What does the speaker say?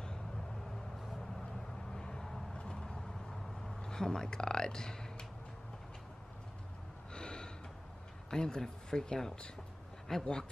Oh my God. I am going to freak out. I walked